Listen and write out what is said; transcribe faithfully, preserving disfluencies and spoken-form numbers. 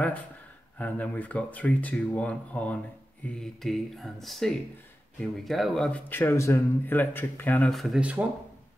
F, and then we've got three, two, one on E, D and C. Here we go. I've chosen electric piano for this one.